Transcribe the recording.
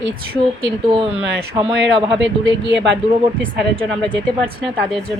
ইচ্ছুক কিন্তু সময়ের অভাবে দূরে গিয়ে বা দূরবর্তী স্থানের জন্য আমরা যেতে পারছি না, তাদের জন্য।